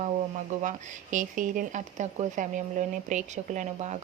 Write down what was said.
ఓ మగువ. ఈ సీరియల్ అతి తక్కువ సమయంలోనే ప్రేక్షకులను బాగా.